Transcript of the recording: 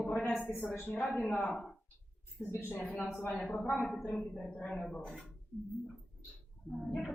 Бородянській селищній раді на збільшення фінансування програми підтримки територіальної оборони. Є.